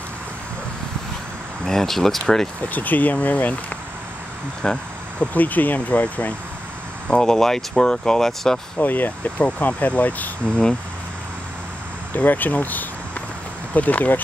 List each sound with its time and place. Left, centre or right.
1.7 s speech: centre
2.7 s speech: left
4.6 s speech: centre
5.2 s speech: left
7.1 s speech: centre
8.7 s speech: left
10.5 s speech: centre
12.1 s speech: left